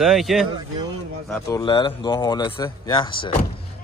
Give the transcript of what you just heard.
Aka. Motorlari xudo xolasa yaxshi.